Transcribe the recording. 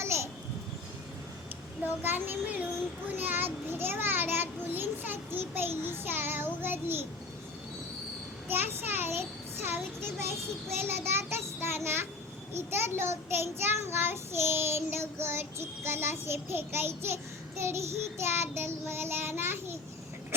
दोघांनी मिळून पुण्यात भिडेवाड्यात मुलींसाठी पहिली शाळा उघडली. त्या शाळेत सावित्रीबाई शिकवायला जात असताना इतर लोक त्यांच्या अंगावर शेण, दगड, चिखल असे फेकायचे, तरीही त्या डगमगल्या नाही.